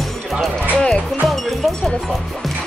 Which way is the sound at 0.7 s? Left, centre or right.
Left.